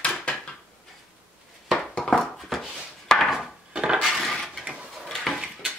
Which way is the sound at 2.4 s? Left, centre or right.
Centre.